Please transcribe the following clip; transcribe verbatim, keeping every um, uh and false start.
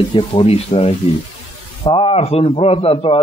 Και χωρίς ταραχή. Θα έρθουν πρώτα το.